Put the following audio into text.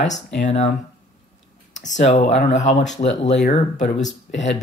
And so I don't know how much later, but it had